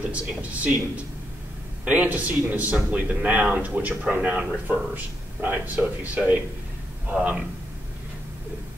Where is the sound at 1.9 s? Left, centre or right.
Right.